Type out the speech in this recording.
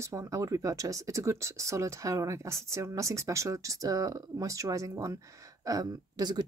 This one I would repurchase. It's a good solid hyaluronic acid serum, nothing special, just a moisturizing one. Does a good